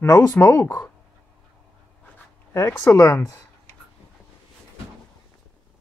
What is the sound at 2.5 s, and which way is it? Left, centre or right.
Speech, left.